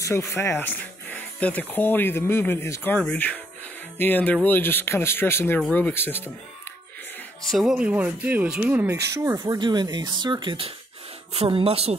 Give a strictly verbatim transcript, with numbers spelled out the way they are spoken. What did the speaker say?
So fast that the quality of the movement is garbage, and they're really just kind of stressing their aerobic system. So what we want to do is we want to make sure if we're doing a circuit for muscle